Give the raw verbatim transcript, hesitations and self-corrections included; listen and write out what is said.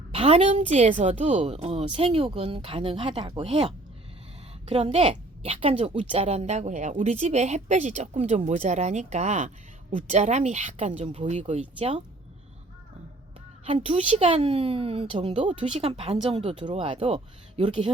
반음지에서도 어, 생육은 가능하다고 해요. 그런데 약간 좀 웃자란다고 해요. 우리 집에 햇볕이 조금 좀 모자라니까 웃자람이 약간 좀 보이고 있죠. 한 두 시간 정도, 두 시간 반 정도 들어와도 이렇게.